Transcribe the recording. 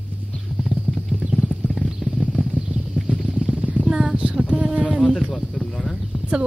Nasz hotelik. Co